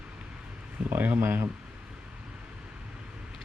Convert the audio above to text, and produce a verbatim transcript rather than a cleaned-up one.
ร้อยเข้ามาครับ